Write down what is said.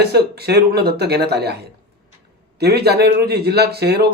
क्षयरुग्ण दत्तक घेण्यात आले आहेत. 23 जानेवारी रोजी जिल्हा क्षयरोग.